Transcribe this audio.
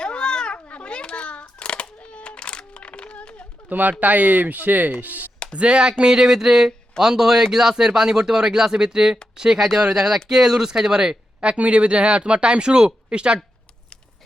তোমার টাইম শেষ। যে 1 মিনিটের ভিতরে অন্ধ হয়ে গ্লাসের পানি ভরতে পারবে গ্লাসের ভিতরে, সে খাইতে পারবে। দেখা যাক কে লুডুস খাইতে পারে 1 মিনিটের ভিতরে। হ্যাঁ, তোমার টাইম শুরু, স্টার্ট।